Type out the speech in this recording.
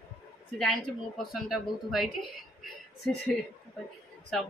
ସେ ଜାଣିଛି ମୋ ପସନ୍ଦଟା ବହୁତ ହ୍ୱାଇଟ୍। ସେ ସବୁ।